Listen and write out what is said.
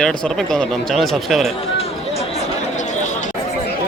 2,000 ರೂಪಾಯಿ ತೊಗೊಂಡ್ರೆ ನಮ್ಮ ಚಾನಲ್ ಸಬ್ಸ್ಕ್ರೈಬರೇ.